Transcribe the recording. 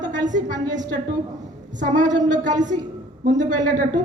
కలిసి పనిచేసేటట్టు, సమాజంలో కలిసి ముందుకు వెళ్ళేటట్టు.